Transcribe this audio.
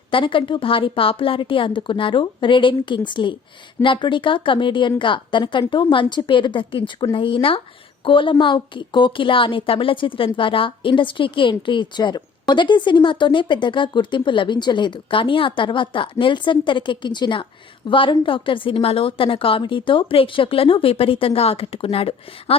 తనకంటూ భారీ పాపులారిటీ అందుకున్నారు రెడిన్ కింగ్స్లీ. నటుడిగా, కమేడియన్గా తనకంటూ మంచి పేరు దక్కించుకున్న ఈయన కోలమావు కోకిల అనే తమిళ చిత్రం ద్వారా ఇండస్ట్రీకి ఎంట్రీ ఇచ్చారు. మొదటి సినిమాతోనే పెద్దగా గుర్తింపు లభించలేదు. కానీ ఆ తర్వాత నెల్సన్ తెరకెక్కించిన వరుణ్ డాక్టర్ సినిమాలో తన కామెడీతో ప్రేక్షకులను విపరీతంగా ఆకట్టుకున్నాడు. ఆ